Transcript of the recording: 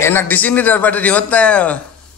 Enak di sini daripada di hotel.